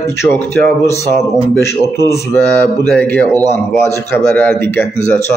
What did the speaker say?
2 oktyabr saat 15:30 və bu dəqiqəyə olan vacib xəbərləri diqqətinizə çatdırıram.